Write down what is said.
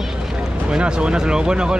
Buenazo, buenazo, los buenos goles.